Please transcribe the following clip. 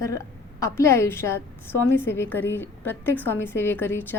तर आपल्या आयुष्यात स्वामी सेवेकरी, प्रत्येक स्वामी सेवेकरीच्या.